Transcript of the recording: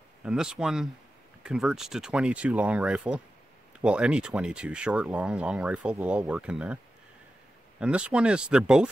And this one converts to 22 long rifle. Well, any 22, short, long, long rifle, they'll all work in there. And this one is, they're both